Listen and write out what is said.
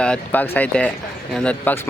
10 box ಐತೆ, ಒಂದು 10 box.